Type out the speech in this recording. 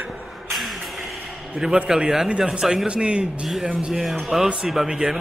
Jadi buat kalian nih jangan susah Inggris nih, GM GM. Padahal si Bakmi GM.